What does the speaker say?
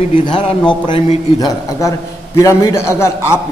इधर और 9 पिरामिड इधर। अगर पिरामिड अगर आप